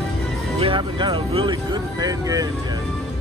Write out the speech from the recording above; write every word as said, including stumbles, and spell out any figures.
We haven't got a really good paying game yet.